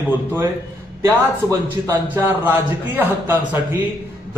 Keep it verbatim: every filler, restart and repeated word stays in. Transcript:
बोलतोय, त्याच वंचितांच्या राजकीय हक्कांसाठी.